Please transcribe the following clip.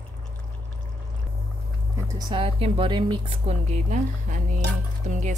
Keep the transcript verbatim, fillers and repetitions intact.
सारकें बरें मिक्स करून घेयलां आनी तुमगे.